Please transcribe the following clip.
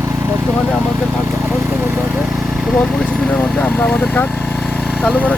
বর্তমানে আমাদের কাজ আপাতত বন্ধ আছে, তবে অল্প কিছুদিনের মধ্যে আমরা আমাদের কাজ চালু করার।